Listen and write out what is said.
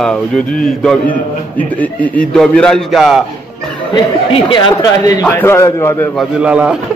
Aujourd'hui, il dormira jusqu'à 3 heures du matin. 3 heures du matin, parce que là.